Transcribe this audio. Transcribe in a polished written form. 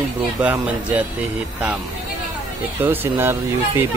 Berubah menjadi hitam. Itu sinar UVB.